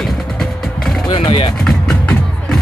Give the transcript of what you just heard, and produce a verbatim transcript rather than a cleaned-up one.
We don't know yet.